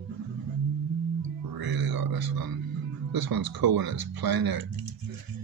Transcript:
Really like this one. This one's cool and it's plain.